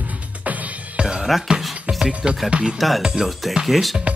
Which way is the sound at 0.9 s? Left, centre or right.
Right.